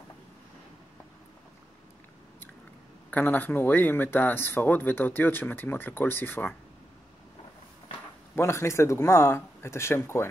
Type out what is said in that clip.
כאן אנחנו רואים את הספרות ואת האותיות שמתאימות לכל ספרה. בואו נכניס לדוגמה את השם כהן.